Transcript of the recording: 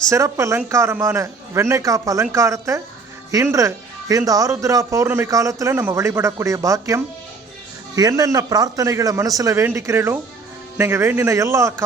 சிறப்பு அலங்காரமான வெண்ணெய்க்காப்பு அலங்காரத்தை இன்று இந்த ஆருத்ரா பௌர்ணமி காலத்தில் நம்ம வழிபடக்கூடிய பாக்கியம். என்னென்ன பிரார்த்தனைகளை மனசில் வேண்டிக்கிறீங்களோ நீங்கள் வேண்டின எல்லா